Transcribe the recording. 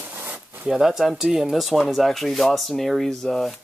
Yeah, that's empty, and this one is actually the Austin Aries.